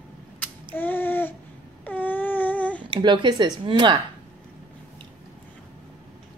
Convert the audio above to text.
Blow kisses. Mwah.